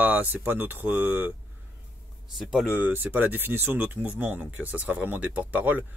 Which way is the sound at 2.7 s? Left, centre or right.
Right.